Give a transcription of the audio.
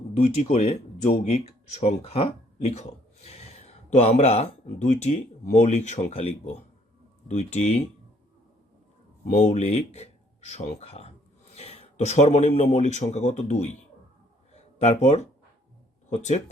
দুইটি করে যৌগিক সংখ্যা লিখো। তো আমরা দুইটি মৌলিক সংখ্যা লিখব, দুইটি মৌলিক সংখ্যা। তো সর্বনিম্ন মৌলিক সংখ্যা কত? 2। তারপর হচ্ছে।